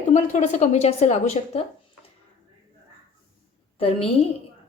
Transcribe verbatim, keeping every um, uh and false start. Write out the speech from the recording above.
तुम्हाला थोडंसं कमी जास्त लागू शकतं. तर मी.